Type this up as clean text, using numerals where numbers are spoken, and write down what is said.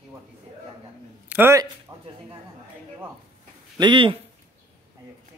Kiwa dhisik diangkat. Hei. Aja sing kanan, sing kiwa. Lagi. Ayo.